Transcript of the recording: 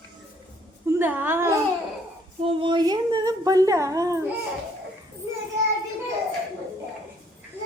ఉందా? ఓ, ఏంది బల్లా?